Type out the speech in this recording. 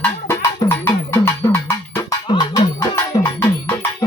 கூட பாடுமா.